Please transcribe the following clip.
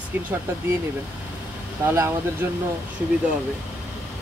স্ক্রিনশটটা দিয়ে নেবেন, তাহলে আমাদের জন্য সুবিধা হবে।